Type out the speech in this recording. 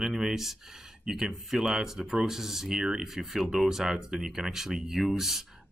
Anyways, you can fill out the processes here. If you fill those out, then you can actually use